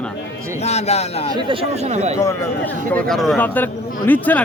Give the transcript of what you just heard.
না। না না না, শীতের সমস্যা না ভাই। আপনারা নিচ্ছে না।